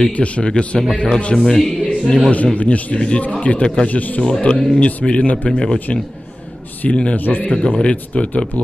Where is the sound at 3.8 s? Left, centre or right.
Left.